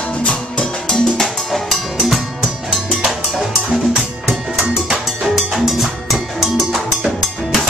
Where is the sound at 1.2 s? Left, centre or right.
Centre.